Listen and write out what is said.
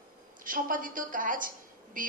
সম্পাদিত কাজ।